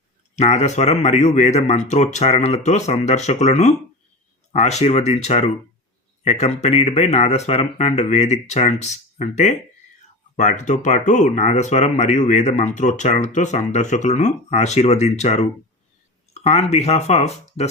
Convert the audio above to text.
నాదస్వరం మరియు వేద మంత్రోచ్చారణలతో సందర్శకులను ఆశీర్వదించారు. Accompanied by nadaswaram and Vedic chants అంటే వాటితో పాటు నాదస్వరం మరియు వేద మంత్రోచ్చారణలతో సందర్శకులను ఆశీర్వదించారు. On behalf of the